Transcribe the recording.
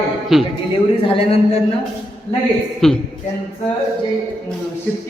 Delivery झाल्यानंतर ना लगेच त्यांचं जे शिफ्टिंग.